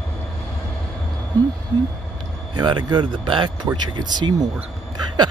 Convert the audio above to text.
Maybe I ought to go to the back porch. I could see more.